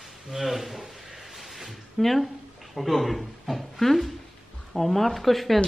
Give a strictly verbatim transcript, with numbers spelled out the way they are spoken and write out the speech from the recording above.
Nie. Nie? Hmm? O Matko Święta.